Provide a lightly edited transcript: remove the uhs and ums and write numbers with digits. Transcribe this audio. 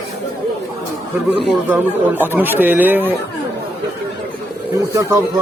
Kırmızı xoruzlarımız 13 60 TL. Yumurtayan tavuklar.